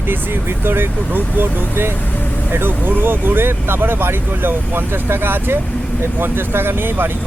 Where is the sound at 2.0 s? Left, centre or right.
Left.